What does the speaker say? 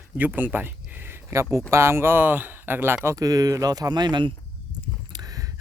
ยุบลงไป นะครับปลูกปาล์มก็หลักๆก็คือเราทำให้มัน